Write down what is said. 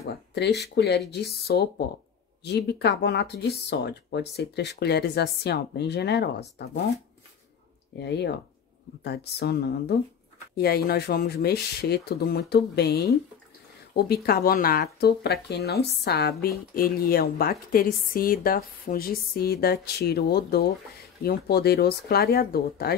3 colheres de sopa, ó, de bicarbonato de sódio. Pode ser 3 colheres assim, ó, bem generosa, tá bom? E aí, ó, tá adicionando. E aí, nós vamos mexer tudo muito bem. O bicarbonato, para quem não sabe, ele é um bactericida, fungicida, tira o odor e um poderoso clareador, tá,